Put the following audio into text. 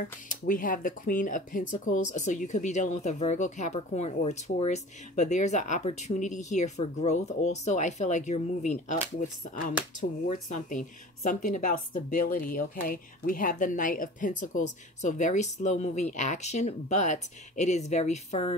We have the Queen of Pentacles. So you could be dealing with a Virgo, Capricorn, or a Taurus, but there's an opportunity here for growth also. I feel like you're moving up with towards something about stability, okay? We have the Knight of Pentacles. So very slow moving action, but it is very firm.